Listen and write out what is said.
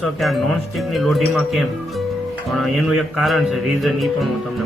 કે આ નોન સ્ટિકની લોઢીમાં કેમ? પણ એનું એક કારણ છે, રીઝન, એ પણ હું તમને.